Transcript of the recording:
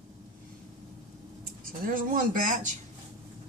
So there's one batch.